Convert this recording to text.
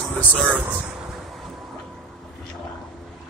This earth.